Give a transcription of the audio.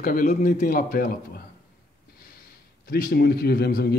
Cabeludo nem tem lapela, porra. Triste mundo que vivemos, amiguinho.